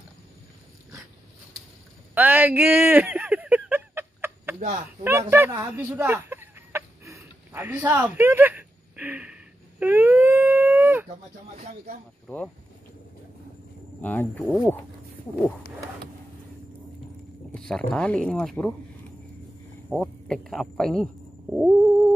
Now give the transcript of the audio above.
Lagi. Sudah ke sana, habis sudah. Habis am. Ikan macam-macam ikan. Mas Bro. Aduh. Besar kali ini Mas Bro. Otek apa ini?